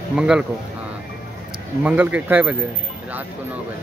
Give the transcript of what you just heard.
मंगल को? हाँ। मंगल के कै बजे? रात को 9 बजे।